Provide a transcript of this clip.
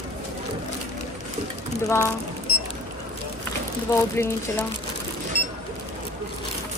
Два. Два удлинителя.